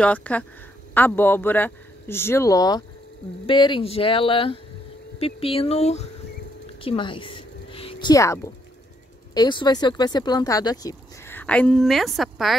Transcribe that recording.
Mandioca, abóbora, jiló, berinjela, pepino, que mais? Quiabo. Isso vai ser o que vai ser plantado aqui. Aí nessa parte.